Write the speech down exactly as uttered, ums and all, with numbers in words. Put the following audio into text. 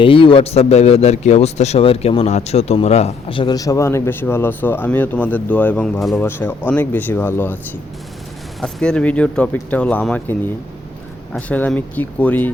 এই হোয়াটসঅ্যাপ ভাই ব্রাদার, কি অবস্থা সবার, কেমন আছো তোমরা? আশা করি সবাই অনেক বেশি ভালো আছো। আমিও তোমাদের দোয়া এবং ভালোবাসায় অনেক বেশি ভালো আছি। আজকের ভিডিওর টপিকটা হলো আমাকে নিয়ে। আসলে আমি কি করি।